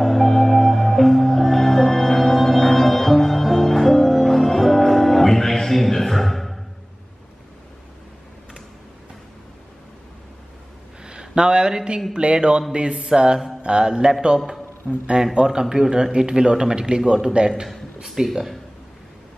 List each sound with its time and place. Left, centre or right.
0.0 s music: centre
11.1 s a sound: right
12.1 s speech: right
13.6 s mantra: right
15.2 s speech: centre
18.0 s speech: centre